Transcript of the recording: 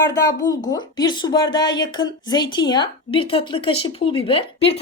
Bardağı bulgur, 1 su bardağı yakın zeytinyağı, 1 tatlı kaşığı pul biber, 1